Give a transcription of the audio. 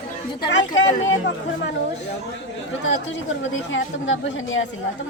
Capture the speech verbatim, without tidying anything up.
কালকে মেয়ে পক্ষের মানুষ জুতা চুরি করবো দেখে তোমরা বসে নিয়ে আসিলা।